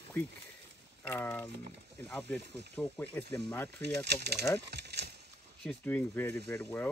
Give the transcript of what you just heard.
Quick an update for Tokwe as the matriarch of the herd. She's doing very, very well.